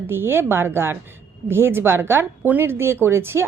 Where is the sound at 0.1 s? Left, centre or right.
Right.